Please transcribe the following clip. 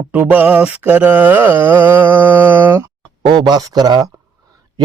To Bhaskara. O Bhaskara.